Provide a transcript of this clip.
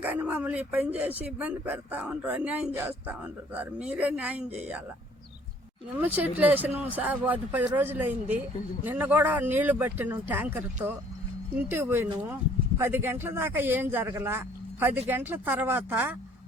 కానీ మమ్మల్ని ఈ పని చేసి ఇబ్బంది పెడతా ఉంటారు, అన్యాయం చేస్తూ ఉంటారు సార్. మీరే న్యాయం చేయాల. నిమ్మ చెట్లు వేసినాం సార్, 10 రోజులైంది. నిన్న కూడా నీళ్లు పట్టినాం ట్యాంకర్తో. ఇంటికి పోయినాము. 10 గంటల దాకా ఏం జరగల. 10 గంటల తర్వాత.